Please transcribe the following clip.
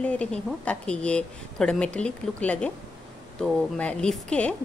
ले रही हूँ ताकि ये थोड़ा मेटलिक लुक लगे। तो मैं लीफ के